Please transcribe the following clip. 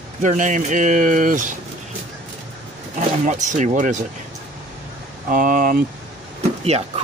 Their name is, let's see, what is it? Yeah,